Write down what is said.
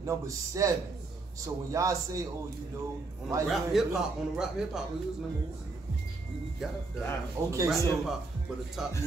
Number 7. So when y'all say, oh, you know, on the rap hip hop, we was number 1. We got up there. Okay, so hip hop, but the top.